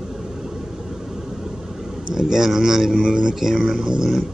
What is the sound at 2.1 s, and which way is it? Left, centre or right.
A man's voice, centre.